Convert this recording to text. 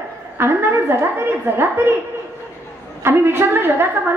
आनंदाने जगा तरी, जगा तरी. आम्ही विचारलं जगाचा.